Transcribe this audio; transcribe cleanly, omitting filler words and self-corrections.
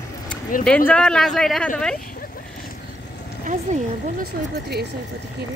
Danger लाज लागिरहेको तपाईँ। आज यहाँ बल्ल सयपत्री, ए सयपत्री के अरे?